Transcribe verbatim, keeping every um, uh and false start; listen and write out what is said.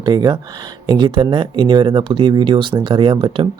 ചെയ്യുക. എങ്കിൽ തന്നെ ഇനി വരുന്ന പുതിയ വീഡിയോസ് നിങ്ങൾക്ക് അറിയാൻ പറ്റും.